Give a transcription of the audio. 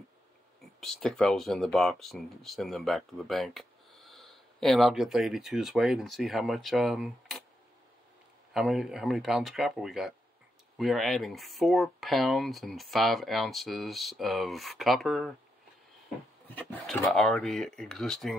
Stick those in the box and send them back to the bank. And I'll get the 82s weighed and see how much, how many pounds of copper we got. We are adding 4 pounds and 5 ounces of copper to my already existing.